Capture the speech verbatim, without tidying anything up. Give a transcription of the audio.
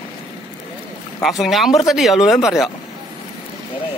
Langsung nyamber tadi ya lu lempar ya?